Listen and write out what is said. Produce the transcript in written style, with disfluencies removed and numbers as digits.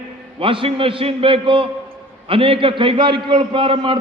Washing machine ಬೇಕು, ಅನೇಕ ಕೈಗಾರಿಕೆಗಳು ಪ್ರಾರಂಭ.